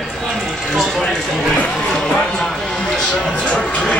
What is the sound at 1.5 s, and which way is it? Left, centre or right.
Music, left.